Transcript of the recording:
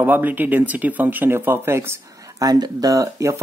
Probability density function f of x, and the f